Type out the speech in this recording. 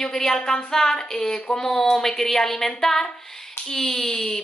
Yo quería alcanzar, cómo me quería alimentar y